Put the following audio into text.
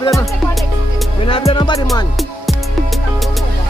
Me not blame nobody, man.